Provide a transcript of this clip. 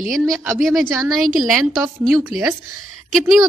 में। अभी हमें जानना है कि length of nucleus कितनी।